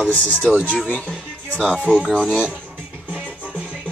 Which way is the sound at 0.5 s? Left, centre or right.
Left.